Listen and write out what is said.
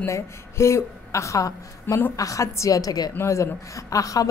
নাই, সেই আশা, মানুহ আশাত জীয়াই থাকে, নহয় জানো? আশা।